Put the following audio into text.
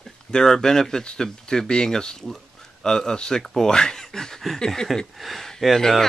There are benefits to being a sick boy. And